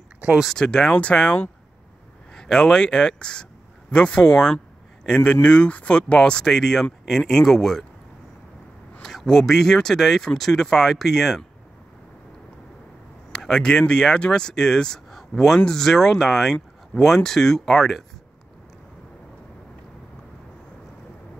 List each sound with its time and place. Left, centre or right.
0.5 s speech: centre
9.0 s speech: centre
13.3 s speech: centre